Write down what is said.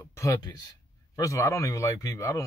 Puppets. First of all, I don't even like people.